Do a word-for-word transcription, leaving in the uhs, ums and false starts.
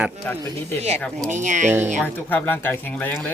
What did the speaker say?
จากเป็นดีเด่นครับผม ไม่ง่าย ขอให้สุขภาพร่างกายแข็งแรงเลย